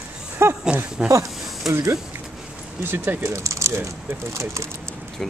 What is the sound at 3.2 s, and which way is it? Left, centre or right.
Speech, right.